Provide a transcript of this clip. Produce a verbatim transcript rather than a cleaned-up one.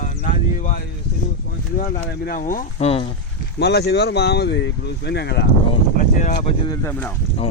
నాది వా- శనివారం శనివారం నాది అమ్మినాము. ఆ, మళ్ళా శనివారం మా ఆమెది ఇప్పుడు పోయినాం కదా, అవును. లక్ష పద్దెనిమిది వేలు అమ్మినాము. అవును.